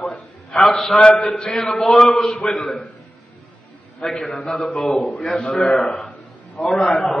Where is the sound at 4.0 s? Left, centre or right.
Centre.